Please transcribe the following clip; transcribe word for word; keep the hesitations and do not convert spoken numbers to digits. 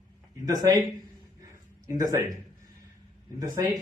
இந்த சைடு, இந்த சைடு, இந்த சைடு.